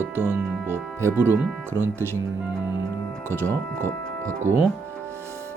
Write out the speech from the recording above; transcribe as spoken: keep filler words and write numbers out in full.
어떤 뭐 배부름 그런 뜻인 거죠. 거, 같고.